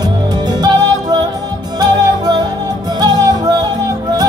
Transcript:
Better run, better run, better run.